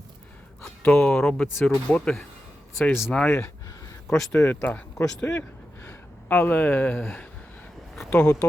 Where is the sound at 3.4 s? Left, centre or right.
Left.